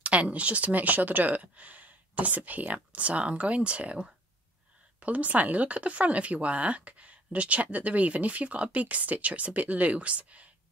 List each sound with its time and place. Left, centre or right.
0.0 s speech: right